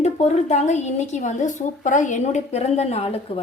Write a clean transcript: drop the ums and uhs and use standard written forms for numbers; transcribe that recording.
ரெண்டு பொருள் தாங்க இன்னைக்கு வந்து சூப்பராக என்னுடைய பிறந்த நாளுக்கு.